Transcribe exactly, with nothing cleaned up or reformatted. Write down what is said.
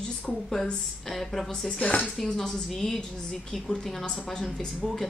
Desculpas é, para vocês que assistem os nossos vídeos e que curtem a nossa página no Facebook.